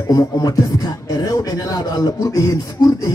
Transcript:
Omo teska e rewɓe nelaɗo Allah ɓurɓe hen.